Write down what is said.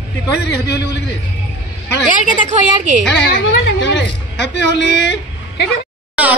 ଟିକେ କହିଦେ ଟିକେ ହ୍ୟାପି ହୋଲି ବୋଲିକିରି। ଇଆଡ଼କେ ଦେଖ, ଇଆଡ଼କେ। ହ୍ୟାପି ହୋଲି।